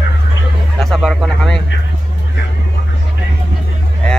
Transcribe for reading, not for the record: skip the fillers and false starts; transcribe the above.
Nasa barko na kami. Ayan.